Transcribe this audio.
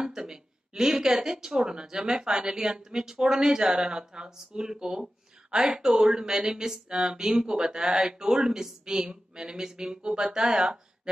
अंत में, लीव कहते हैं छोड़ना, जब मैं फाइनली अंत में छोड़ने जा रहा था स्कूल को, I told, मैंने मिस बीम को बताया, I told Miss Beam, मैंने मिस बीम को बताया।